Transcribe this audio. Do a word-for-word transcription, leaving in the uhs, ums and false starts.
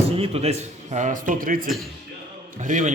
Ціні то десь е, сто тридцять гривень.